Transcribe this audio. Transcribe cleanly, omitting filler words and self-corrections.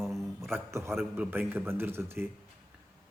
ರಕ್ತ ಹೊರಗೆ ಭಯಂಕರ ಬಂದಿರ್ತೈತಿ.